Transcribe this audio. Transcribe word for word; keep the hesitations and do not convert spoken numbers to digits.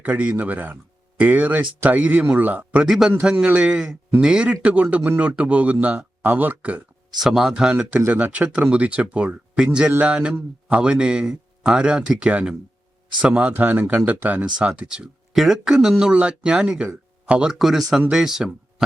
കഴിയുന്നവരാണ്. ഏറെ സ്ഥൈര്യമുള്ള, പ്രതിബന്ധങ്ങളെ നേരിട്ട് കൊണ്ട് മുന്നോട്ടു പോകുന്ന അവർക്ക് സമാധാനത്തിന്റെ നക്ഷത്രം ഉദിച്ചപ്പോൾ പിഞ്ചെല്ലാനും അവനെ ആരാധിക്കാനും സമാധാനം കണ്ടെത്താനും സാധിച്ചു. കിഴക്ക് നിന്നുള്ള ജ്ഞാനികൾ അവർക്കൊരു സന്ദേശം.